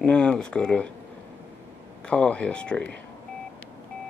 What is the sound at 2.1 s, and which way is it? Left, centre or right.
Speech, centre.